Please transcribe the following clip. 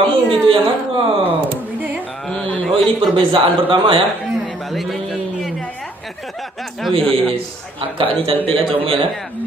Kamu gitu ya kan? Wow. Beda ya. Oh, ini perbezaan pertama ya. Wis, akak ni cantik ya, comel ya.